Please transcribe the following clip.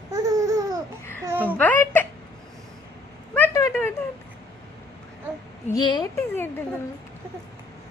But but but but ఏంటి?